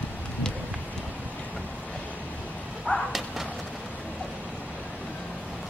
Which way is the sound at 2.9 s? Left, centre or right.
Left.